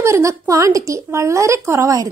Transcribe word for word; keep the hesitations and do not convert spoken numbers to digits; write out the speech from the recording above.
വരുന്ന ക്വാണ്ടിറ്റി വളരെ കുറവായിരുന്നു.